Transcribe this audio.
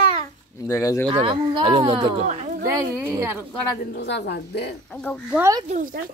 দেখাইছে কথা। দেই আর কটা দিন রোজা থাক দে। বড়।